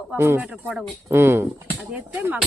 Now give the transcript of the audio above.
1 metre పొడవు. అది ఎత్తే మాకు.